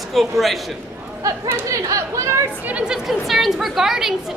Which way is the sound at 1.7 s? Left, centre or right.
Right.